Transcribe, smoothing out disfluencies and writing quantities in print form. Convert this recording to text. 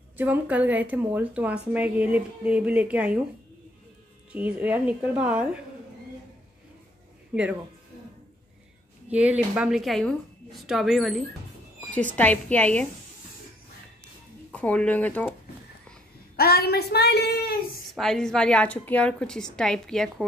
जब हम कल गए थे मॉल तो वहाँ से मैं ये भी लेके आई हूँ चीज़। यार निकल बाहर, ये देखो ये लिप बाम लेके आई हूँ स्ट्रॉबेरी वाली, कुछ इस टाइप की आई है। खोल लेंगे तो और आगे मैं स्माइलीज वाली आ चुकी है और कुछ इस टाइप की है। खोल।